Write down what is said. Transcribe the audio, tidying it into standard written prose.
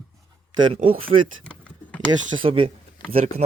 Ten uchwyt. Jeszcze sobie zerknąłem.